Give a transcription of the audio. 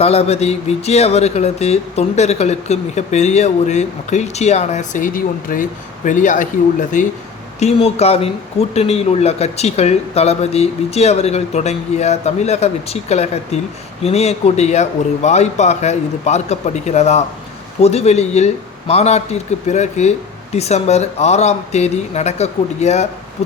தளபதி விஜய் அவர்களது தொண்டர்களுக்கு மிகப்பெரிய ஒரு மகிழ்ச்சியான செய்தி ஒன்று வெளியாகியுள்ளது. திமுகவின் கூட்டணியில் உள்ள கட்சிகள் தளபதி விஜய் அவர்கள் தொடங்கிய தமிழக வெற்றிக் கழகத்தில் இணையக்கூடிய ஒரு வாய்ப்பாக இது பார்க்கப்படுகிறதா? பொதுவெளியில் மாநாட்டிற்கு பிறகு டிசம்பர் 6ஆம் தேதி நடக்கக்கூடிய.